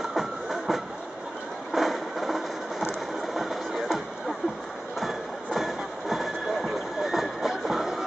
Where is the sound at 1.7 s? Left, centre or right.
Centre.